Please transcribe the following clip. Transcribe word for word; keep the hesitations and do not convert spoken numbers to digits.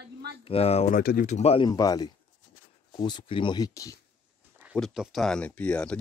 Na wanahitaji vitu mbalimbali kuhusu kilimo hiki. Wote tutafutane pia.